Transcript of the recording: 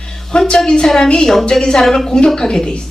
혼적인 사람이 영적인 사람을 공격하게 돼 있어요.